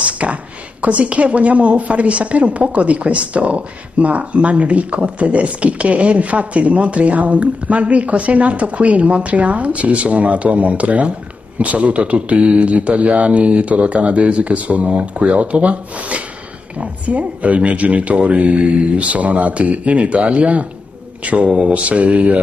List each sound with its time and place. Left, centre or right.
0.0 s speech: right